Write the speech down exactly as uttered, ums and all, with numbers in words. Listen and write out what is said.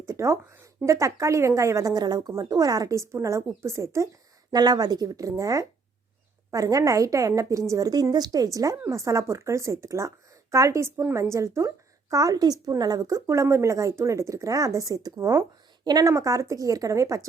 சேர்த்துட்டோம். இந்த தக்காளி வெங்காயம் வதங்குற அளவுக்கு மட்டும் ஒரு அரை டீஸ்பூன் அளவுக்கு உப்பு சேர்த்து நல்லா வதக்கி விட்டுருங்க. பாருங்கள், நைட்டாக எண்ணெய் பிரிஞ்சு வருது. இந்த ஸ்டேஜில் மசாலா பொருட்கள் சேர்த்துக்கலாம். கால் டீஸ்பூன் மஞ்சள் தூள், கால் டீஸ்பூன் அளவுக்கு குழம்பு மிளகாய் தூள் எடுத்துருக்கிறேன், அதை சேர்த்துக்குவோம். ஏன்னா நம்ம காரத்துக்கு ஏற்கனவே பச்சை